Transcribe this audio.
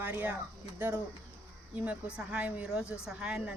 భార్య ఇద్దరు ఈమెకు సహాయం ఈరోజు సహాయాన్ని.